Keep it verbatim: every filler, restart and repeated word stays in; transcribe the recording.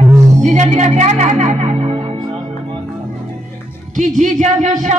जीजा जी का क्या नाम है? कि जीजा।